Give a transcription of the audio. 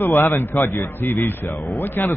Who haven't caught your TV show, what kind of